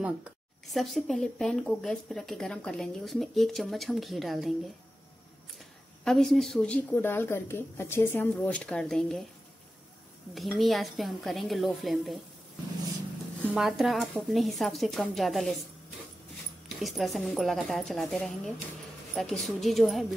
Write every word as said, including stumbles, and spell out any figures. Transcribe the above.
नमक। सबसे पहले पैन को गैस पर रख के गरम कर लेंगे। उसमें एक चम्मच हम घी डाल देंगे। अब इसमें सूजी को डाल करके अच्छे से हम रोस्ट कर देंगे। धीमी आंच पे हम करेंगे, लो फ्लेम पे। मात्रा आप अपने हिसाब से कम ज़्यादा ले। इस तरह से हम इनको लगातार चलाते रहेंगे ताकि सूजी जो है।